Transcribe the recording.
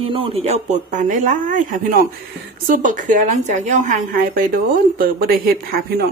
มนูที่เหย้าโปรดปรานหลายๆ ค่ะพี่น้อง ซุปบักเขือหลังจากเหย้าห่างหายไปโดนเติบบ่ได้เฮ็ดค่ะพี่น้อง